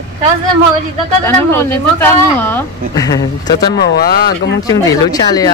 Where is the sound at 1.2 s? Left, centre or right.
Centre.